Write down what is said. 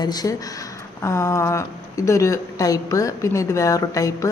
വിചാരിച്ച് ഇതൊരു ടൈപ്പ്, പിന്നെ ഇത് വേറൊരു ടൈപ്പ്.